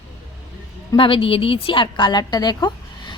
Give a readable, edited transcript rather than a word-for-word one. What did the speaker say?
ভাবে দিয়ে দিয়েছি। আর কালারটা দেখো।